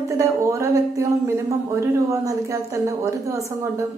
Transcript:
ഓരോ വ്യക്തികളും മിനിമം 1 രൂപ നൽകിയാൽ തന്നെ ഒരു ദിവസം കൊണ്ട്.